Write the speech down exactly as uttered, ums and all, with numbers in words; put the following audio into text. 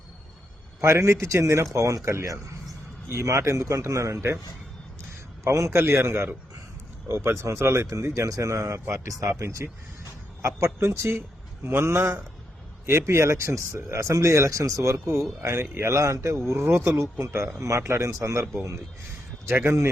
పరిణితి చెందిన పవన్ కళ్యాణ్. ఈ మాట ఎందుకు అంటున్నానంటే, పవన్ కళ్యాణ్ గారు ఓ పది సంవత్సరాలు అవుతుంది జనసేన పార్టీ స్థాపించి. అప్పటి నుంచి మొన్న AP elections, assembly elections వరకు ఆయన ఎలా అంటే ఉర్రూతలూక్కుంటా మాట్లాడిన సందర్భం ఉంది. జగన్ని.